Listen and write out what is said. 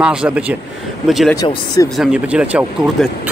Marzę, będzie leciał syf ze mnie, będzie leciał, kurde,